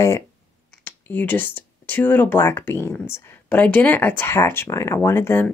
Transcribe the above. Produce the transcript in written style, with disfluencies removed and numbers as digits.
You just two little black beans, but I didn't attach mine. I wanted them.